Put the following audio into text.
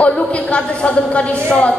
অলৌকিক কার্য সাধনকারী ঈশ্বর।